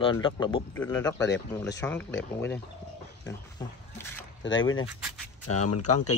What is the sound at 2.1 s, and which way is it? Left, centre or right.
Speech, left.